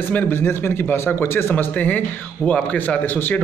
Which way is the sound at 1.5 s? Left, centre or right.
Left.